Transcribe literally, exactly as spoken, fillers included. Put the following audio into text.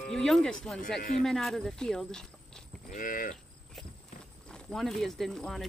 You youngest ones that came in out of the field. One of yous didn't want to.